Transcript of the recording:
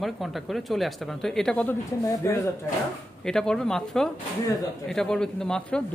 Contact করে চলে আসতে পারেন। তো এটা কত দিচ্ছেন ভাইয়া? 2000 টাকা। এটা পড়বে মাত্র 2000 টাকা। এটা পড়বে কিন্তু মাত্র।